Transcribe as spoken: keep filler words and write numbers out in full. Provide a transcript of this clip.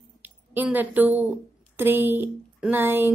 இந்த two three nine.